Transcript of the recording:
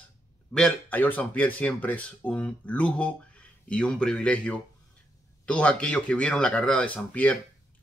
Ver a Georges St. Pierre siempre es un lujo y un privilegio. Todos aquellos que vieron la carrera de St. Pierre.